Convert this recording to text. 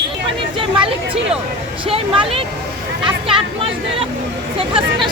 কোম্পানির যে মালিক ছিল, সেই মালিক আজকে 8 মাস ধরে শেখ হাসিনা।